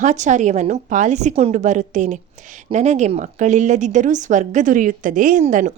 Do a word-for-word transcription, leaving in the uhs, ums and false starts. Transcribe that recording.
ಬ್ರಹ್ಮಚರ್ಯವನ್ನು ಪಾಲಿಸಿಕೊಂಡು ಬರುತ್ತೇನೆ. ನನಗೆ ಮಕ್ಕಳಿಲ್ಲದಿದ್ದರೂ ಸ್ವರ್ಗ ದೊರೆಯುತ್ತದೆ ಎಂದನು.